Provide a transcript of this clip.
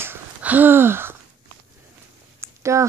Go.